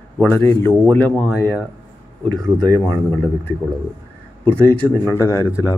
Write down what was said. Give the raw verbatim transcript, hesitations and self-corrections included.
വളരെ ലോലമായ ഒരു ഹൃദയമാണ് നിങ്ങളുടെ വ്യക്തിക്കുള്ളത്. പ്രത്യേകിച്ച് നിങ്ങളുടെ കാര്യത്തിൽ ആ